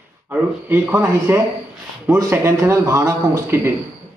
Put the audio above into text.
আৰু এইখন আহিছে মোৰ ছেকেণ্ড চেনেল ভাওনা সংস্কৃতিৰ।